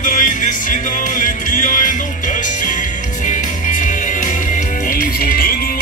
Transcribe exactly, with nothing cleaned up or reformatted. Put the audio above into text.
E descida, a alegria enaltece. Conjugando.